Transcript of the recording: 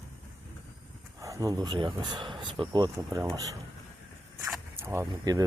Ну, дуже якось спекотно прямо ж. Ладно, піде.